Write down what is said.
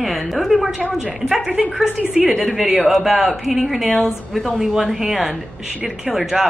That would be more challenging. In fact, I think Kristi Sita did a video about painting her nails with only one hand. She did a killer job.